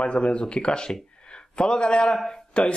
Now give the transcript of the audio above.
Mais ou menos o que que eu achei. Falou, galera! Então é isso.